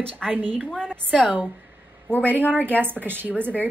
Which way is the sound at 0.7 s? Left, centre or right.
Centre.